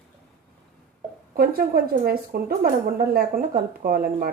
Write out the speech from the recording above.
కొంచెం కొంచెం వేసుకుంటూ మనం ఉండలు లేకుండా కలుపుకోవాలన్నమాట.